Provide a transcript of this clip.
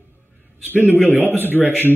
Spin the wheel the opposite direction.